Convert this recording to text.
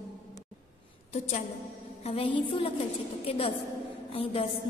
તો ચાલો, હવે અહીં શું લખેલ છે? તો કે 10. અહીં 10.